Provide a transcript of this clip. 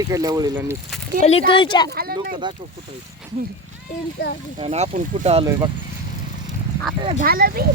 इकडल्या वळीला नीट. पलीकडच्या. लोक दाखव कुठं आहेत. आणि आपण कुठं आलोय बघ. आपलं झालं बी.